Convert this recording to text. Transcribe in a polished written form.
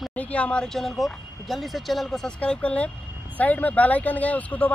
नहीं किया हमारे चैनल को तो जल्दी से चैनल को सब्सक्राइब कर लें, साइड में बेल आइकन है उसको दबा।